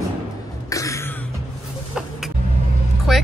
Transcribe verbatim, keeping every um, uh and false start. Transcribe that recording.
Quick.